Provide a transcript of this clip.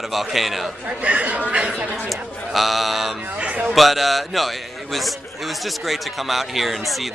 A volcano. But no, it was just great to come out here and see.